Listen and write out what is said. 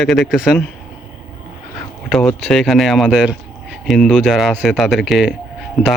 দেখতেছেন, ওটা হচ্ছে এখানে আমাদের হিন্দু যারা আছে তাদেরকে।